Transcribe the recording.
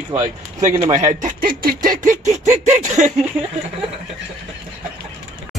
Like thinking in my head, tick, tick, tick, tick, tick, tick, tick, tick.